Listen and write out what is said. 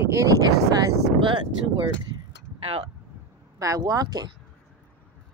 Any exercises but to work out by walking.